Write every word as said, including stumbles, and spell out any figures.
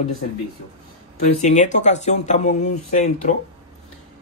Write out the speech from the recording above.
De servicio. Pero si en esta ocasión estamos en un centro.